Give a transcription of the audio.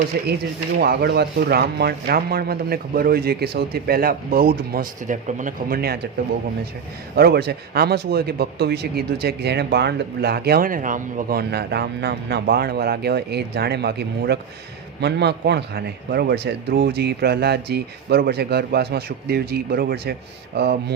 છે. એ જ રીતે જો હું આગળ વાત કરું રામબાણ, રામબાણમાં તમને ખબર હોય છે કે સૌથી પહેલાં બહુ જ મસ્ત ચેપ્ટર, મને ખબર નહીં આ ચેપ્ટર બહુ ગમે છે, બરોબર છે. આમાં શું હોય કે ભક્તો વિશે કીધું છે કે જેણે બાણ લાગ્યા હોય ને રામ ભગવાનના, રામ નામના બાણ લાગ્યા હોય એ જ જાણે, બાકી મૂરખ મનમાં કોણ ખાને, બરોબર છે. ધ્રુવજી, પ્રહલાદજી, બરોબર છે, ગર્ભવાસમાં સુખદેવજી, બરોબર છે.